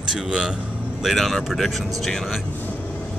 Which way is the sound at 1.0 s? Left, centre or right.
Centre.